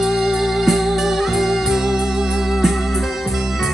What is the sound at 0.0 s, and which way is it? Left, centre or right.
Music, centre.